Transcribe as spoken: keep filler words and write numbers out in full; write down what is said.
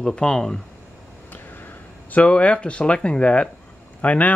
The phone. So after selecting that, I now